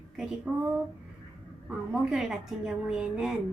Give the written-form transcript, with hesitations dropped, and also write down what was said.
그리고 목요일 같은 경우에는.